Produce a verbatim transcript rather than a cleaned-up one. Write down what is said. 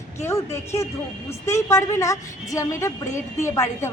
কেউ দেখে বুঝতেই পারবে না যে আমি এটা ব্রেড দিয়ে বাড়িতে।